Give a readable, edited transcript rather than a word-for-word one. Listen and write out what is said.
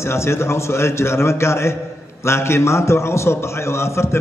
Siyaasadeed waxaan usoo aadi jiray arrimo gaar ah, laakiin maanta waxaan usoo baxay oo 40.